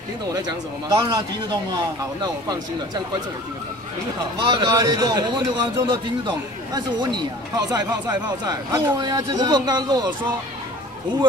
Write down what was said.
听懂我在讲什么吗？当然听得懂啊。好，那我放心了，这样观众也听得懂。很好。我跟你讲，我们的观众都听得懂。但是我问你啊，泡菜，泡菜，泡菜。对呀，这个吴凤刚刚跟我说，胡。